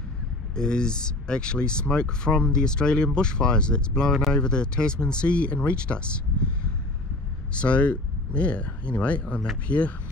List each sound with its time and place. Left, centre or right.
0.6 s speech: centre
7.6 s speech: left